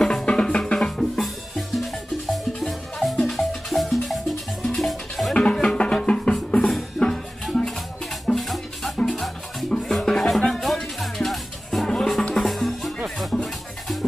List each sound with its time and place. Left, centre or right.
0.0 s drum: centre
0.7 s music: centre
5.3 s music: centre
7.0 s music: centre
8.4 s music: centre